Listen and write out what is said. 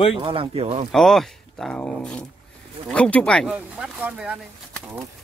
Có làm kiểu không? Thôi, tao không chụp ảnh. Bắt con về ăn đi.